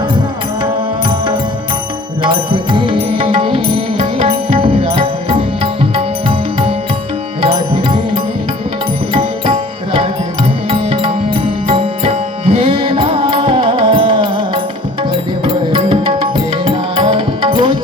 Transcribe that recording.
राधिके राधिके राधिके राधिके घेना कडेवर घेना.